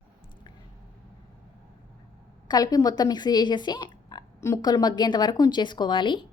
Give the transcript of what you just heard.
కలిపి మొత్తం మిక్స్ చేసేసి ముక్కలు మగ్గేంత వరకు ఉంచేసుకోవాలి.